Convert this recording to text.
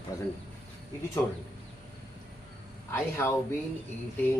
Present. ఇది చూడండి, I have been eating.